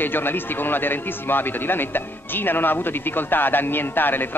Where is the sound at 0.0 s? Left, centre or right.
Left.